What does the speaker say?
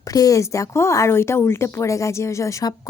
Fresh দেখো, আর ওইটা উল্টে পড়ে গেছে সব।